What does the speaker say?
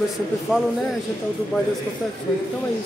Eu sempre falo, né? A gente é o Dubai das confecções. Então é isso.